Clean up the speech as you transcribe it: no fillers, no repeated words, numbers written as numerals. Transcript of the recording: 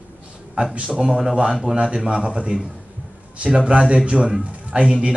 At gusto ko maunawaan po natin, mga kapatid, sila Brother John ay hindi